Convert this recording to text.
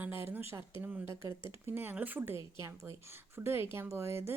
ഉണ്ടായിരുന്നു. ഷർട്ടിനും മുണ്ടൊക്കെ എടുത്തിട്ട് പിന്നെ ഞങ്ങൾ ഫുഡ് കഴിക്കാൻ പോയി. ഫുഡ് കഴിക്കാൻ പോയത്.